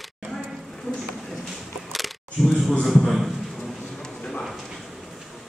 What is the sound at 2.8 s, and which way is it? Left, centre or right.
Speech, centre.